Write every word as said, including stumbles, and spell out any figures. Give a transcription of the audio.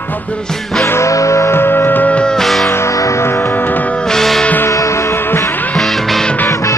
Tennessee River.